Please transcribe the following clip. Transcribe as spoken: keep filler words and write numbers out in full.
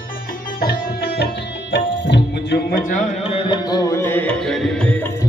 झुम झांझर बोले गरबे।